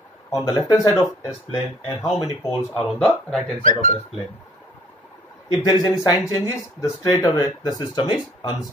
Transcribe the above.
on the left hand side of S plane and how many poles are on the right hand side of S plane. If there is any sign changes, the straight away the system is unstable.